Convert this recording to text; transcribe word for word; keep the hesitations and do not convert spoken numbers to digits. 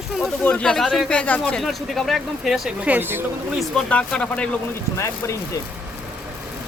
কত সুন্দর সুন্দর গর্জিয়াস। আর কালেকশন পেয়ে যাচ্ছেন। একদম অরিজিনাল সুতি কাপড়, একদম ফ্রেশ এগুলো Fresh। Quality. এগুলো কিন্তু কোনো স্পট, দাগ, কাটা ফাটা এগুলো কোনো কিছু না, একবারে ইনটেক।